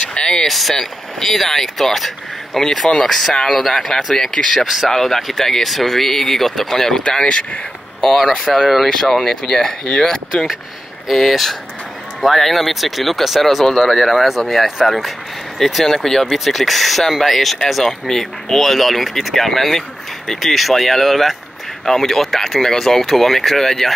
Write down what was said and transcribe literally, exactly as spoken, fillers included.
Egészen idáig tart. Amúgy itt vannak szállodák, látod, ilyen kisebb szállodák itt egész végig, ott a kanyar után is, arra felől is, ahonnét ugye jöttünk, és várjál, jön a bicikli, Lukas, erre az oldalra gyere, mert ez a mi felünk. Itt jönnek ugye a biciklik szembe, és ez a mi oldalunk, itt kell menni. Így ki is van jelölve. Amúgy ott álltunk meg az autóban, még körülbelül egy ilyen.